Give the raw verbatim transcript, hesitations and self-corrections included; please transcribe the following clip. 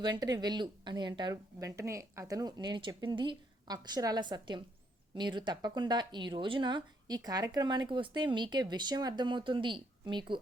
వెంటనే వెళ్ళు అని అంటారు. వెంటనే అతను, నేను చెప్పింది అక్షరాల సత్యం, మీరు తప్పకుండా ఈ రోజున ఈ కార్యక్రమానికి వస్తే మీకే విషయం అర్థమవుతుంది, మీకు.